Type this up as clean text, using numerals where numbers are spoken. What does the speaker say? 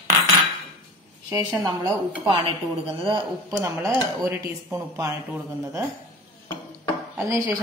ശേഷം നമ്മൾ ഉപ്പാണ് ഇട്ട് കൊടുക്കുന്നത്. ഉപ്പ് നമ്മൾ 1 ടീസ്പൂൺ ഉപ്പാണ് ഇട്ട് കൊടുക്കുന്നത്. അതിനുശേഷം